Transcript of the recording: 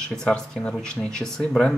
Швейцарские наручные часы бренда.